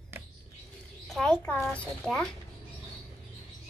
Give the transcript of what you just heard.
Oke, kalau sudah.